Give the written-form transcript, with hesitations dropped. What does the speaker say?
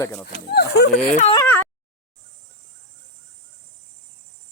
কেন তুমি? আরে।